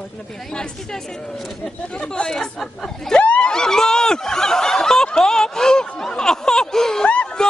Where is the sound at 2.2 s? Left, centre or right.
Centre.